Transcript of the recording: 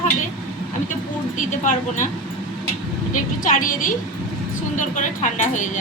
হবে, আমি তো পুর দিতে পারবো না। এটা একটু চাড়িয়ে দিই, সুন্দর করে ঠান্ডা হয়ে যাবে।